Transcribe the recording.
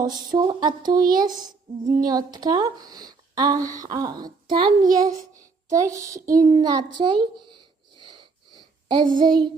A tu jest gniotka, a tam jest coś inaczej. Z.